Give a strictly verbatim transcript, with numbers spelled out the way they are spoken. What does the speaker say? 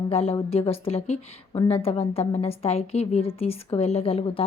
రంగాల ఉద్యోగస్తులకి ఉన్నతవంతమైన స్థాయికి వీరు తీసుకువెళ్ళగలుగుతారు.